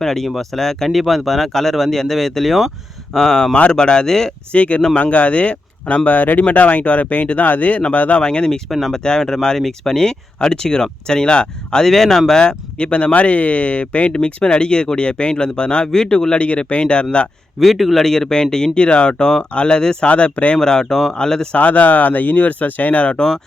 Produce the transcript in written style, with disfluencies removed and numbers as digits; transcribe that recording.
பண்ணி அடிக்கும் போதில் கண்டிப்பாக வந்து பார்த்தீங்கன்னா கலர் வந்து எந்த விதத்துலையும் மாறுபடாது, சீக்கிரம் மங்காது. நம்ம ரெடிமேடாக வாங்கிட்டு வர பெயிண்ட்டு தான் அது. நம்ம அதை தான் வாங்கி வந்து மிக்ஸ் பண்ணி நம்ம தேவைன்ற மாதிரி மிக்ஸ் பண்ணி அடிச்சுக்கிறோம், சரிங்களா? அதுவே நம்ம இப்போ இந்த மாதிரி பெயிண்ட் மிக்ஸ் பண்ணி அடிக்கக்கூடிய பெயிண்டில் வந்து பார்த்தீங்கன்னா வீட்டுக்குள்ளே அடிக்கிற பெயிண்ட்டாக இருந்தால் வீட்டுக்குள்ளே அடிக்கிற பெயிண்ட்டு இன்டீரியர் ஆகட்டும், அல்லது சாதா ப்ரைமர் ஆகட்டும், அல்லது சாதா அந்த யூனிவர்சல் ஷைனர் ஆகட்டும்.